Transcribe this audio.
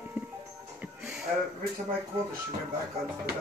Every time I called her, she went back onto the